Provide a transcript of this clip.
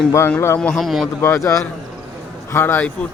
বাংলা মোহাম্মদ বাজার, হাড়াইপুর।